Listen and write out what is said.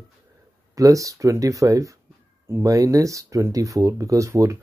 Plus 25 minus 24, because 4